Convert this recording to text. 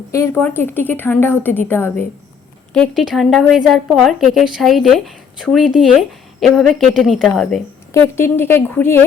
এরপর কেকটিকে ঠান্ডা হতে দিতে হবে। কেকটি ঠান্ডা হয়ে যাওয়ার পর কেকের সাইডে ছুরি দিয়ে এভাবে কেটে নিতে হবে। কেক টিনটিকে ঘুরিয়ে।